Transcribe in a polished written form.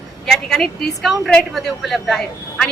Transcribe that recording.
या ठिकाणी डिस्काउंट रेटमध्ये उपलब्ध आहेत. आणि